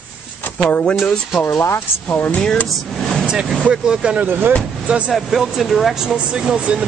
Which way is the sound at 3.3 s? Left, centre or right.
Centre.